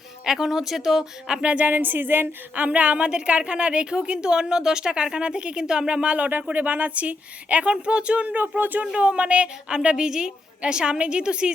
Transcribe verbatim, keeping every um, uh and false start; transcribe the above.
এখন হচ্ছে তো আপনারা জানেন সিজন, আমরা আমাদের কারখানা রেখেও কিন্তু অন্য দশটা কারখানা থেকে কিন্তু আমরা মাল অর্ডার করে বানাচ্ছি। এখন প্রচণ্ড প্রচণ্ড মানে আমরা বিজি, সামনে যেহেতু।